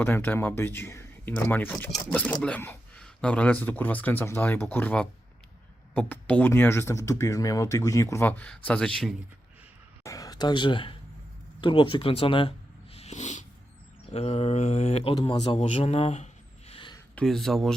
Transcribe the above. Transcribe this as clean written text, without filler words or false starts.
Tak ma być i normalnie wchodzi bez problemu. Dobra, lecę to kurwa, skręcam dalej, bo kurwa po południe ja już jestem w dupie, już miałem o tej godzinie kurwa wsadzać silnik. Także turbo przykręcone. Odma założona. Tu jest założona.